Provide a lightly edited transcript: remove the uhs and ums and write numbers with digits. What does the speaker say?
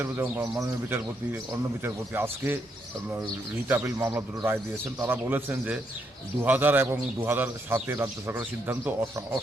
মাননীয় বিচারপতি, অন্য বিচারপতি আজকে রিট আপিল মামলা দুটো রায় দিয়েছেন। তারা বলেছেন যে 2000 এবং 2007-এ রাজ্য সরকারের সিদ্ধান্ত।